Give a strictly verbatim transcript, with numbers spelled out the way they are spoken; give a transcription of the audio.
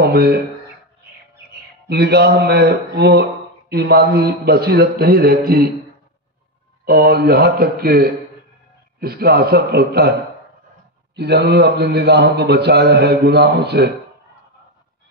में निगाह में वो ईमानी बसीरत नहीं रहती और यहाँ तक कि इसका असर पड़ता है कि जिन्होंने अपनी निगाहों को बचाया है गुनाहों से।